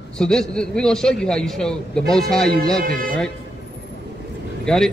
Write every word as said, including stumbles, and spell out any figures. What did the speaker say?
So this, this we're gonna show you how you show the Most High you love Him, right? You got it?